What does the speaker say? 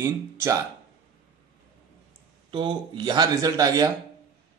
3 4। तो यहां रिजल्ट आ गया।